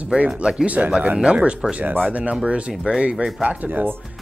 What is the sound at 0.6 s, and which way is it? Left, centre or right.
Speech, right.